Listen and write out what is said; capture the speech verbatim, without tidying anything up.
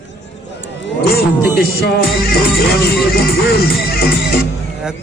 গোল থেকে শট এবং গোল। এক।